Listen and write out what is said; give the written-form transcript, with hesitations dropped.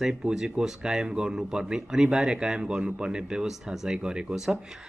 चाहिँ पुँजी कोष कायम गर्नुपर्ने, अनिवार्य कायम गर्नुपर्ने व्यवस्था चाहिँ गरेको छ।